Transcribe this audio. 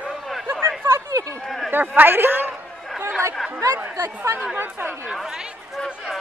They're fighting. They're fighting? They're like mud, like funny mud fighting.